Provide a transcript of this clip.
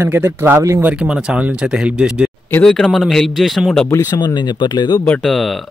అయితే ట్రావెలింగ్ వరకు మన ఛానల్ నుంచి అయితే హెల్ప్ చేసి, ఏదో ఇక్కడ మనం హెల్ప్ చేసాము డబ్బులు ఇస్తాము అని నేను చెప్పట్లేదు, బట్.